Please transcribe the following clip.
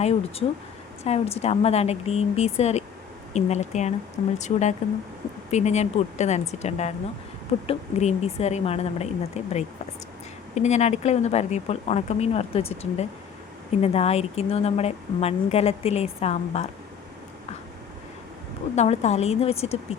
കുടിച്ചു. ചായ കുടിച്ചിട്ട് അമ്മ താണ്ടെ ഗ്രീൻ പീസ് കറി ഇന്നലത്തെയാണ് നമ്മൾ ചൂടാക്കുന്നു. പിന്നെ ഞാൻ പുട്ട് നനച്ചിട്ടുണ്ടായിരുന്നു. പുട്ടും ഗ്രീൻ പീസ് കറിയുമാണ് നമ്മുടെ ഇന്നത്തെ ബ്രേക്ക്ഫാസ്റ്റ്. പിന്നെ ഞാൻ അടുക്കളയിൽ ഒന്ന് പരതിയപ്പോൾ ഉണക്കമീൻ വറുത്ത് വെച്ചിട്ടുണ്ട്. പിന്നെ ദാ ഇരിക്കുന്നു നമ്മുടെ മൺകലത്തിലെ സാമ്പാർ. നമ്മൾ തലേന്ന് വെച്ചിട്ട്.